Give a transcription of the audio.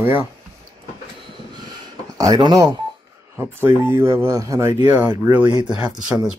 Yeah, I don't know. Hopefully you have an idea. I'd really hate to have to send this